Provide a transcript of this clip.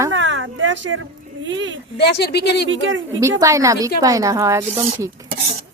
না, দেশের দেশের বিকেরি। বিক পায় না, বিক পায় না, হ্যাঁ একদম ঠিক।